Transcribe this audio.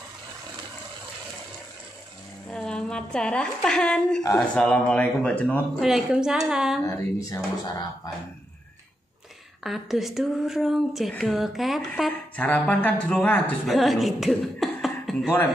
Selamat sarapan. Assalamualaikum, Mbak Cenut. Waalaikumsalam. Hari ini saya mau sarapan. Adus durung, jedul kepet. Sarapan kan durung adus, Mbak Cenut. Gitu. Engko nek.